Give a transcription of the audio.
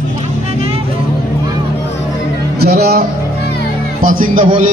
যারা passing the বলে।